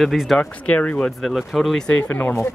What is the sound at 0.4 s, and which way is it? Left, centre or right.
Speech, left.